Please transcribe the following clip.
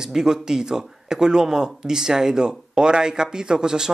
sbigottito. E quell'uomo disse a Edo: «Ora hai capito cosa sono